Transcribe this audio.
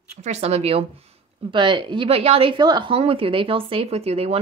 For some of you. But yeah, they feel at home with you. They feel safe with you. They want